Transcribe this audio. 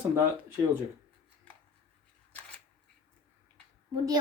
Daha şey olacak. Bu diye.